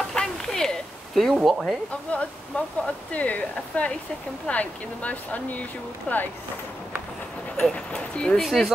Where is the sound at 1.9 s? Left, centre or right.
Left.